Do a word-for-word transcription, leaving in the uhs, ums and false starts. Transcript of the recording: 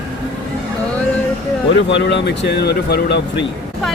ഓരോരുത്തർ. ഒരു ഫലൂഡ മിക്സ് ചെയ്യുന്ന ഒരു ഫലൂഡ ഫ്രീ.